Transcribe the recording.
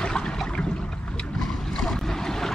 (no speech)